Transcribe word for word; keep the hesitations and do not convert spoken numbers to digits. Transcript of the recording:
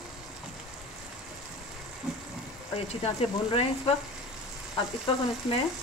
और ये अच्छी तरह से भुन रहे हैं इस वक्त। अब इस वक्त हम इसमें।